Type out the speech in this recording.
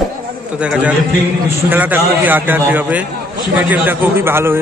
তো দেখা যাক, খেলাটা খুবই হাড্ডাহাড্ডি হবে, এই টিমটা খুবই ভালো।